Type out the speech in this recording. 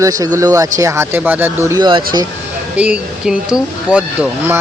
সেগুলোও আছে, হাতে বাঁধা দড়িও আছে। এই কিন্তু পদ্ম মা।